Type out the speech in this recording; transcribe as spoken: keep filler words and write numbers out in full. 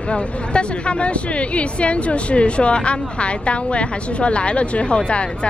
嗯，但是他们是预先就是说安排单位，还是说来了之后再再？